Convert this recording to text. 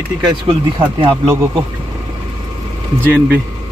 बेटी का स्कूल दिखाते हैं आप लोगों को, JNV।